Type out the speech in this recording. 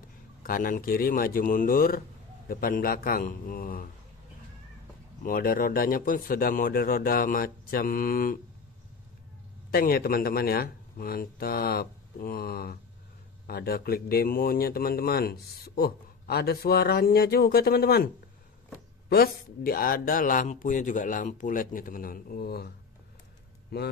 Kanan kiri, maju mundur, depan belakang. Wah. Model rodanya pun sudah model roda macam tank ya teman-teman ya. Mantap. Wah. Ada klik demonya teman-teman. Oh, ada suaranya juga teman-teman. Plus ada lampunya juga, lampu LED-nya teman-teman. Wah.